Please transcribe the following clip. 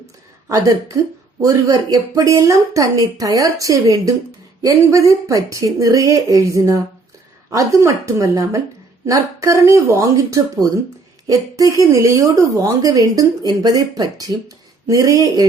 அதற்கு ஒருவர் எப்படியெல்லாம் தன்னை தயார் செய்ய வேண்டும் என்பதை பற்றி நிறைய எழுதினார். அது மட்டுமல்லாமல் நற்கருணை வாங்குகின்ற போதும் எத்தகைய நிலையோடு வாங்க வேண்டும் என்பதை பற்றி நிறைய.